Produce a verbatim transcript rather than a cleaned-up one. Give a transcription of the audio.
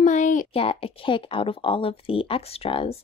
Might get a kick out of all of the extras.